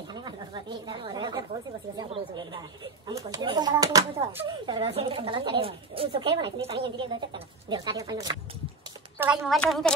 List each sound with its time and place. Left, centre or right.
0.1 s speech: centre
9.2 s a woman's voice: centre